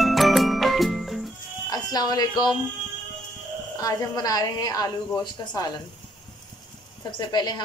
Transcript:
अस्सलाम वालेकुम। आज हम बना रहे हैं आलू गोश्त का सालन। सबसे पहले हम